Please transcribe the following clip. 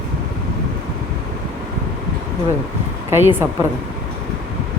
கையை சப்புறது.